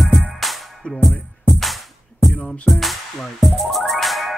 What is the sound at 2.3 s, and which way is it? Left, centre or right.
Music, centre.